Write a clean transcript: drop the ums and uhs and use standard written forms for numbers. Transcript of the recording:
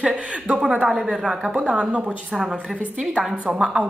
Dopo Natale verrà Capodanno, poi ci saranno altre festività, insomma.